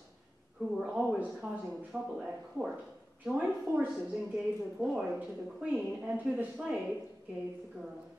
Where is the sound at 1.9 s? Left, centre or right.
Centre.